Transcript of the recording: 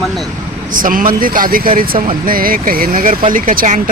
म्हणणं आहे? संबंधित अधिकारीचं म्हणणं आहे की हे नगरपालिकेच्या अंडर.